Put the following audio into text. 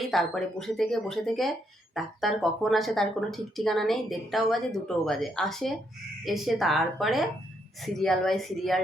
তারপরে বসে থেকে বসে থেকে ডাক্তার কখন আসে তার কোনো ঠিক ঠিকানা নেই। 1:30টাও বাজে, 2টোও বাজে, আসে, এসে তারপরে serial by serial.